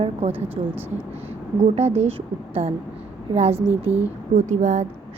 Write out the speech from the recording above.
কথা চলছে। গোটা দেশ উত্তাল। রাজনীতি, প্রতিবাদ।